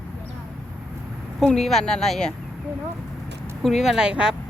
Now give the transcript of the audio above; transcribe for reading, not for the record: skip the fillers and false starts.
พรุ่งนี้วันอะไรอ่ะ ไม่รู้ พรุ่งนี้วันอะไรครับ